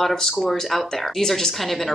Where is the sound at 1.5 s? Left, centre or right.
Centre.